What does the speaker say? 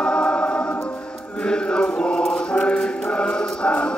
Live the Wallbreakers.